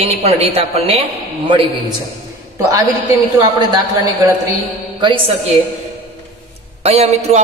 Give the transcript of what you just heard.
એની પણ રીત આપણને મળી ગઈ છે. તો આવી રીતે મિત્રો, આપણે દાખલાની ગણતરી કરી શકીએ. અહીંયા મિત્રો.